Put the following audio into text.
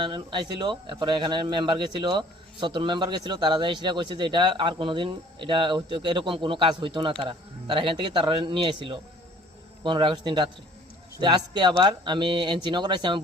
আইছিল, এরপরে এখানে মেম্বার গেছিল, সত্তর মেম্বার গেছিল, তারা যাই সেটা কইছে যে এটা আর কোনোদিন এটা হইতো, এরকম কোনো কাজ হইতো না। তারা তারা এখান থেকে তারা নিয়ে আইছিল 15 আগস্ট দিন রাত্রে। তো আজকে আবার আমি এনসিনগর আইছি, আমি।